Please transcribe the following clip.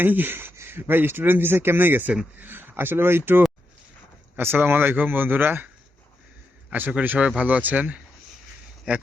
ভাই student visa কেমনে গেছেন? আসলে ভাই একটু আসসালামু আলাইকুম বন্ধুরা, আশা করি সবাই ভালো আছেন।